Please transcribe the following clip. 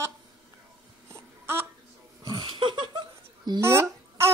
Yeah.